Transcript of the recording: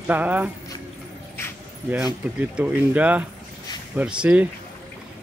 Yang begitu indah, bersih.